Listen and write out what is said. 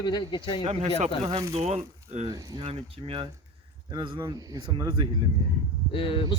Bile geçen yılki Hem hesaplı fiyatlar. hem doğal, yani kimya en azından insanları zehirlemiyor. Bu